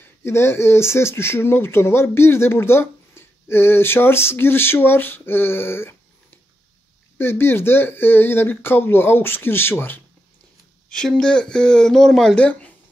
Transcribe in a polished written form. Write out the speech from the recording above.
Yine ses düşürme butonu var. Bir de burada şarj girişi var. Ve bir de yine bir kablo AUX girişi var. Şimdi normalde.